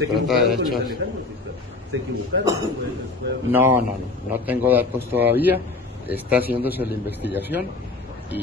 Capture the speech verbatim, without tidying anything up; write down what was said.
Trata de hechos. ¿Se equivocaron? No, no, no, no tengo datos todavía. Está haciéndose la investigación.